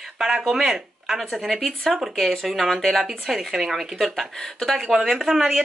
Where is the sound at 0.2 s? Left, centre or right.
Centre.